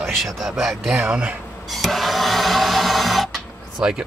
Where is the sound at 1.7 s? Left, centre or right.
Centre.